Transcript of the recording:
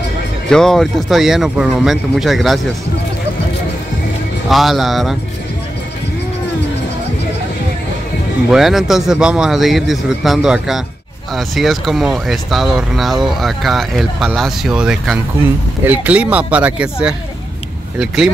Yo ahorita estoy lleno por el momento, muchas gracias. Ah, la gran. Bueno, entonces vamos a seguir disfrutando acá. Así es como está adornado acá el Palacio de Cancún. El clima para que sea. El clima.